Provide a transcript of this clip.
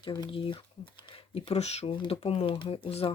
Авдіївку. І прошу допомоги у захисті.